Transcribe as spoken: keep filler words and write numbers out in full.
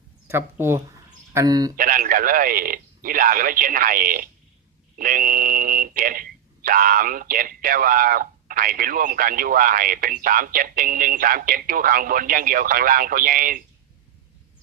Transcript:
ครับปูอัน ฉะนั้นก็เลยอีหลาก็เลยเขียนให้ หนึ่งเจ็ดสามเจ็ดแต่ว่าให้ไปร่วมกันอยู่ว่าให้เป็นสามเจ็ดหนึ่งหนึ่งสามเจ็ดอยู่ข้างบนอย่างเดียวข้างล่างเขาใหญ่